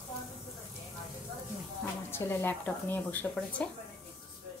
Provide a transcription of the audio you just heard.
আমার ছেলে ল্যাপটপ নিয়ে বসে পড়েছে।